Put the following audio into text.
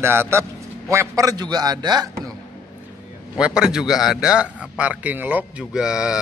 Ada atap, wiper juga ada. Nuh. Wiper juga ada, parking lock juga.